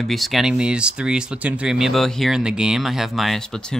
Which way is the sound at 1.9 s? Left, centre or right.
Centre.